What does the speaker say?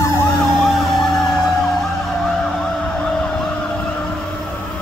(no speech)